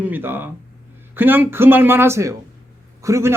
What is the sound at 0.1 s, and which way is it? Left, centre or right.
A man's voice, centre.